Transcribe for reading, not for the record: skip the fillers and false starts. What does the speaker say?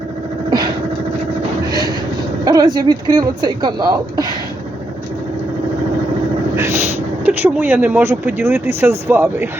Раз я відкрила цей канал, то чому я не можу поділитися з вами?